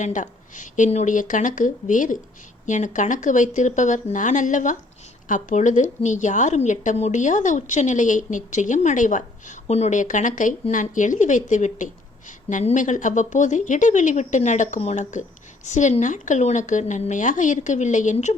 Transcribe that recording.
வேண்டாம். என்னுடைய கணக்கு வேறு. என் கணக்கு வைத்திருப்பவர் நான் அல்லவா? அப்பொழுது நீ யாரும் எட்ட முடியாத உச்ச நிலையை நிச்சயம் அடைவாய். உன்னுடைய கணக்கை நான் எழுதி வைத்து விட்டேன். நன்மைகள் அவ்வப்போது இடைவெளி விட்டு நடக்கும். உனக்கு சில நாட்கள் உனக்கு நன்மையாக இருக்கவில்லை என்றும்.